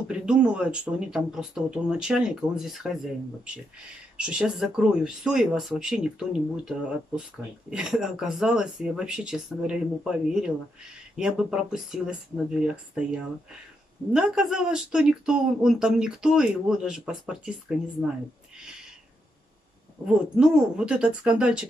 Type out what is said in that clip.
Придумывают, что они там просто, вот он начальник, а он здесь хозяин вообще. Что сейчас закрою все, и вас вообще никто не будет отпускать. И оказалось, я вообще, честно говоря, ему поверила. Я бы пропустила, если бы на дверях стояла. Но оказалось, что никто, он там никто, его даже паспортистка не знает. Вот, ну, вот этот скандальчик.